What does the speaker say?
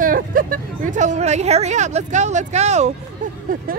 We were telling her, like, hurry up, let's go, let's go.